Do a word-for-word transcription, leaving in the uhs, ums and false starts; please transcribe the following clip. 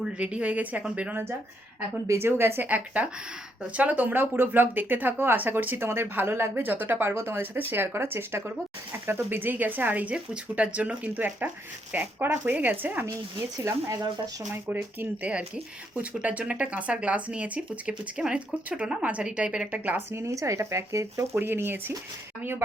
Ready হয়ে গেছি, এখন বেরোনো যাক। এখন বেজেও গেছে একটা। তো চলো তোমরাও পুরো ব্লগ দেখতে থাকো, আশা করছি তোমাদের ভালো লাগবে। যতটা পারবো তোমাদের সাথে শেয়ার করার চেষ্টা করব। একটা তো বেজেই গেছে। আর এই যে পুচকুটার জন্য কিন্তু একটা প্যাক করা হয়ে গেছে। আমি গিয়েছিলাম এগারোটার সময় করে কিনতে আর কি। পুচকুটার জন্য একটা কাঁসার গ্লাস নিয়েছি, পুচকে পুচকে, মানে খুব ছোটো না, মাঝারি টাইপের একটা গ্লাস নিয়ে নিয়েছি। আর এটা প্যাকেটও করিয়ে নিয়েছি আমিও।